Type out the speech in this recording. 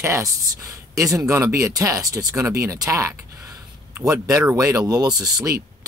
Tests isn't going to be a test. It's going to be an attack. What better way to lull us asleep?